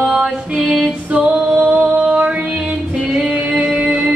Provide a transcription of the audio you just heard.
Watched it soar into.